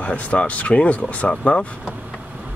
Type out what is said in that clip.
Start screen, it's got sat nav.